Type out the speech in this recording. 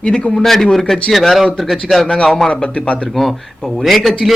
இதுக்கு முன்னாடி ஒரு கட்சியை வேற ஒருத்தர் கட்சிக்காரர் தாங்க அவமானப்படுத்தி பார்த்திருக்கோம். இப்போ ஒரே கட்சியிலே.